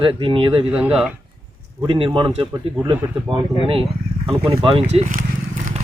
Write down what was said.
దీన్ని ఏదో విధంగా గుడి నిర్మాణం చేపట్టి గుడిలో పెడితే బాగుంటుందని అనుకొని భావించి.